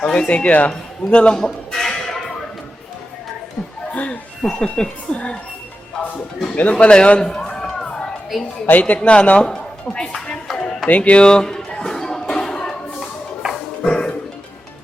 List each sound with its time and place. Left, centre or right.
0.0 s speech: centre
0.7 s a sound: centre
3.9 s music: left
4.4 s speech: centre
6.6 s speech: left
7.9 s a sound: centre
8.6 s speech: left
10.5 s chop: centre
10.8 s a sound: left
13.8 s music: centre